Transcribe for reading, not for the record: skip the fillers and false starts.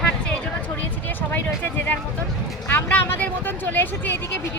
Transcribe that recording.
খাচ্ছে, এই জন্য ছড়িয়ে ছিটিয়ে সবাই রয়েছে যে যার মতন। আমরা আমাদের মতন চলে এসেছি এদিকে। ভিডিও।